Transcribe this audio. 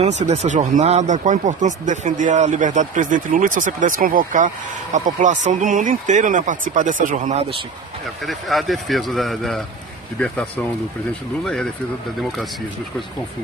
Dessa jornada, qual a importância de defender a liberdade do presidente Lula e se você pudesse convocar a população do mundo inteiro, né, a participar dessa jornada, Chico? Porque a defesa da libertação do presidente Lula é a defesa da democracia, as duas coisas se confundem.